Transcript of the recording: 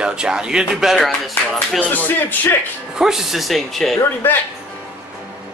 Go, John. You're gonna do better on this one. I'm feeling It's the same chick. Of course it's the same chick. We already met.